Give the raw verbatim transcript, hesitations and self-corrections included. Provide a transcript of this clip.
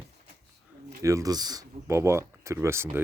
Yıldız Baba Türbesi'nde.